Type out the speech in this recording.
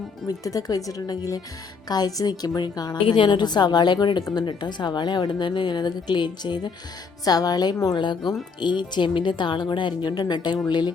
മുറ്റത്തൊക്കെ വെച്ചിട്ടുണ്ടെങ്കിൽ കായ്ച്ച് നിൽക്കുമ്പോഴും കാണാം. ഞാനൊരു സവാളയും കൂടെ എടുക്കുന്നുണ്ട് കേട്ടോ. സവാള അവിടെ നിന്ന് തന്നെ ഞാനതൊക്കെ ക്ലീൻ ചെയ്ത് സവാളയും മുളകും ഈ ചേമ്പിന്റെ താളും കൂടെ അരിഞ്ഞുകൊണ്ടാണ് കേട്ടോ ഉള്ളിൽ.